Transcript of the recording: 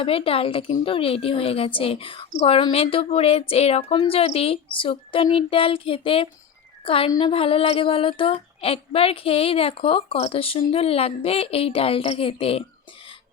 ডালটা কিন্তু রেডি হয়ে গেছে। গরমের দুপুরে এরকম যদি শুক্তনির ডাল খেতে কার না ভালো লাগে বলো তো? একবার খেয়েই দেখো কত সুন্দর লাগবে এই ডালটা খেতে।